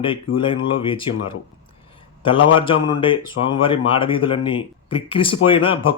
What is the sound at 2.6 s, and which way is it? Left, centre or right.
Speech, centre.